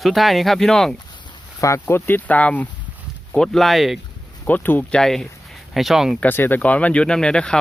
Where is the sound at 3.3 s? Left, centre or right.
Centre.